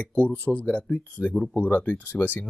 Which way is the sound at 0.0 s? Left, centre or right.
Left.